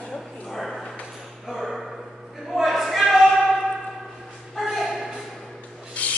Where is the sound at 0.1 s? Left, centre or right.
Centre.